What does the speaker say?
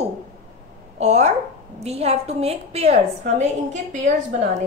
और we have to make pairs. हमें इनके पेयर्स बनाने।